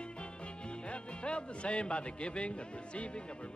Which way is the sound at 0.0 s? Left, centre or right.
Left.